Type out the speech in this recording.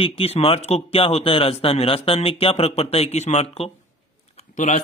21 मार्च को क्या होता है राजस्थान में? राजस्थान में क्या फर्क पड़ता है 21 मार्च को? तो